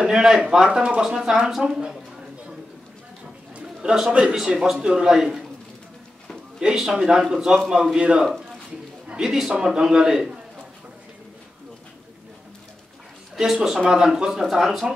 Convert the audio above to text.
निर्णायक वार्तामा बस्न चाहन्छौँ र सबै विषयवस्तुहरूलाई यही संविधानको जगमा उभिएर विधिसम्मत ढङ्गले त्यसको समाधान खोज्न चाहन्छौँ।